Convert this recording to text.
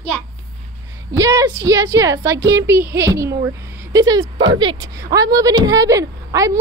Yes. Yes, yes, yes. I can't be hit anymore. This is perfect. I'm living in heaven. I'm